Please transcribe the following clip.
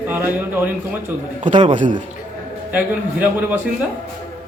আর একজন হচ্ছে অনিল কুমার চৌধুরী। কোথাকার বাসিন্দা? একজন হীরাপুরের বাসিন্দা।